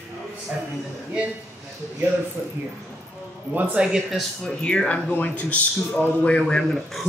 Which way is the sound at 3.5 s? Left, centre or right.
Right.